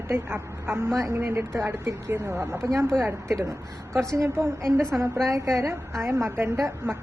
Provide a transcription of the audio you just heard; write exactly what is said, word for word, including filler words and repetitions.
അ- അമ്മ ഇങ്ങനെ എന്റെ അടുത്ത് അടുത്തിരിക്കുകയെന്ന് പറഞ്ഞു. അപ്പോൾ ഞാൻ പോയി അടുത്തിരുന്നു. കുറച്ച് കഴിഞ്ഞപ്പം എന്റെ സമപ്രായക്കാരൻ ആയ മകന്റെ.